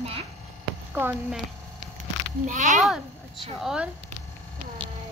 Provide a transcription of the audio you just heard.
कौन? मैं। और अच्छा, और?